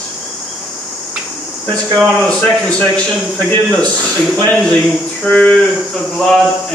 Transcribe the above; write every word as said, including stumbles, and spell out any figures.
Let's go on to the second section, forgiveness and cleansing through the blood.